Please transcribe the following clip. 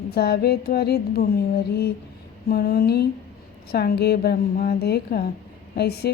जावे त्वरित भूमीवरी, म्हणूनि सांगे ब्रह्मा देखा. ऐसे.